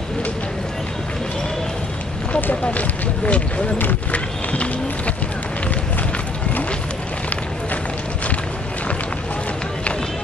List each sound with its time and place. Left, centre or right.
2.5 s speech: left
4.1 s run: left